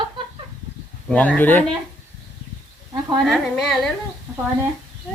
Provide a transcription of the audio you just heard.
ห่วงอยู่เด้ ขอเนี่ย อ่ะขอเนี่ย ให้แม่เร็ว ขอเนี่ย